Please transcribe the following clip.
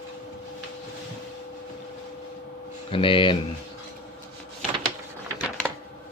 คะแนน